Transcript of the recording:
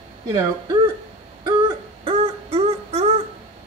You know,